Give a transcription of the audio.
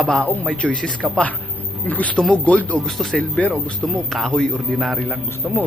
Kabaong, may choices ka pa. Gusto mo gold o gusto silver o gusto mo kahoy ordinary lang. Gusto mo.